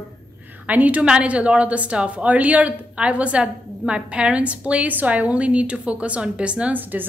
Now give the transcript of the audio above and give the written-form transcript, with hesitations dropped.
I need to manage a lot of the stuff. Earlier, I was at my parents' place, so I only need to focus on business,